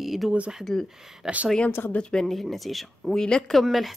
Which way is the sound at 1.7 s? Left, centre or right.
Left.